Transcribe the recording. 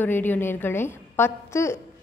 Radio நேயர்களே, 10.